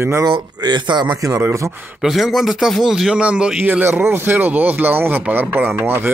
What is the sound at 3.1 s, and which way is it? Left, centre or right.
Speech, centre.